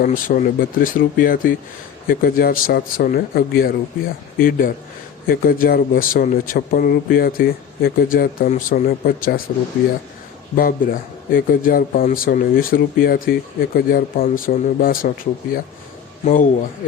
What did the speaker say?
332 રૂપિયાથી 1711 રૂપિયા. ઈડર 1256 રૂપિયાથી 1350 રૂપિયા. બાબરા 1520 રૂપિયાથી 1562 રૂપિયા. મહુવા.